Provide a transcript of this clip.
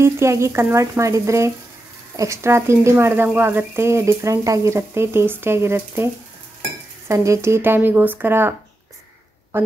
ರೀತಿಯಾಗಿ ಕನ್ವರ್ಟ್ ಮಾಡಿದರೆ ಎಕ್ಸ್ಟ್ರಾ ತಿಂಡಿ ಮಾಡ್ದಂಗೂ ಆಗುತ್ತೆ, ಡಿಫ್ರೆಂಟಾಗಿರುತ್ತೆ, ಟೇಸ್ಟಿಯಾಗಿರುತ್ತೆ. ಸಂಜೆ ಟೀ ಟೈಮಿಗೋಸ್ಕರ.